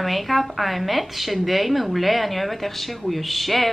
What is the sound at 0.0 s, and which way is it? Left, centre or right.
Speech, centre.